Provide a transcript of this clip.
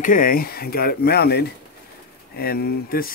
Okay, I got it mounted, and this